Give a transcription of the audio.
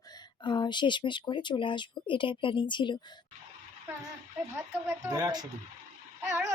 শেষমেশ করে চলে আসবো, এটাই প্ল্যানিং ছিল। হ্যাঁ, ভাত খাবো। একদম। একসাথে। আরো।